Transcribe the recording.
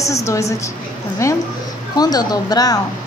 Esses dois aqui, tá vendo? Quando eu dobrar, ó,